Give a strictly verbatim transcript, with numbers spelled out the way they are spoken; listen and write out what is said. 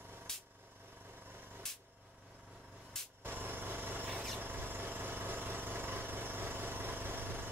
(no speech)